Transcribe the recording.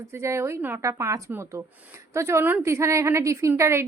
যায় ওই 9:05 মতো। তো চলুন, তিশানের এখানে টিফিনটা রেডি।